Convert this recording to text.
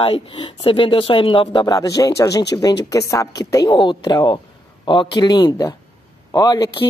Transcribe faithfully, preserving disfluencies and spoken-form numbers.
Você vendeu sua M nove dobrada. Gente, a gente vende porque sabe que tem outra, ó. Ó, que linda. Olha que